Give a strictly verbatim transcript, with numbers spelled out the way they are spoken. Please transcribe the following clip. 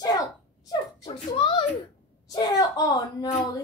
Chill, chill, chill, What's wrong? Chill. Oh no.